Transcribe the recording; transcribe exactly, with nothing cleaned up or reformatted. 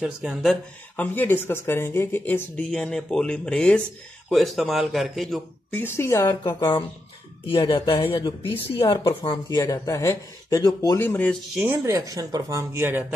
के अंदर हम ये डिस्कस करेंगे कि इस डीएनए पॉलीमरेज को इस्तेमाल करके जो पीसीआर का काम किया जाता है या जो पीसीआर परफॉर्म किया जाता है या जो polymerase chain reaction perform किया जाता है।